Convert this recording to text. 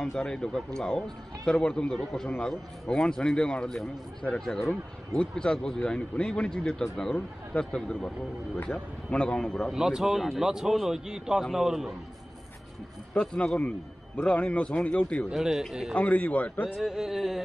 चारै ढोका खुल्ला होस्, सर्वप्रथम त रोग कसम लागो भगवान् शनिदेव उहाँहरूले हामी सुरक्षा गरून्, भूत पिशाच भोज जाने कुनै पनि चिजले टच नगरून्, त्यस्तोभित्र भरपूर बस्या मनोकामना पुरा। नछौनु हो कि टच नगर्नु? टच नगर्नु र अनि नछौनु एउटै हो, अङ्ग्रेजी भयो टच।